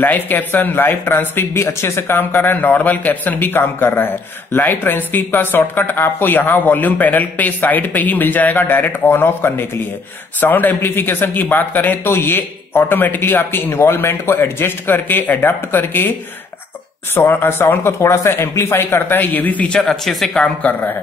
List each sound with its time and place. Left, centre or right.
0.0 s speech: left
17.1 s speech: left
19.8 s speech: centre
20.7 s speech: left